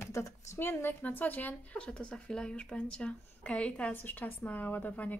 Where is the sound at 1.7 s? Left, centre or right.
Centre.